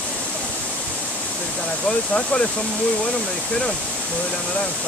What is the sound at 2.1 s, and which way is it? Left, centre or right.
Speech, left.